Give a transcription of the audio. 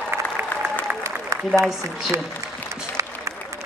Gülay Sütçü.